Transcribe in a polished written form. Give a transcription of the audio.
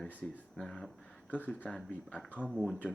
Analysis นะครับ ก็คือการบีบอัดข้อมูลจน